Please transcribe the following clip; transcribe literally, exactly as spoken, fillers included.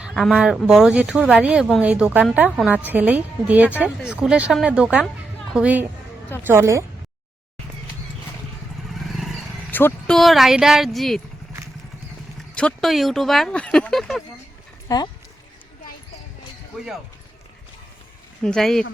আমার বড় জেঠুর বাড়ি এবং এই দোকানটা ওনার ছেলেই দিয়েছে। স্কুলের সামনে দোকান খুবই চলে। ছোট্ট রাইডার জিৎ, ছোট্ট ইউটিউবার। হ্যাঁ, যাই।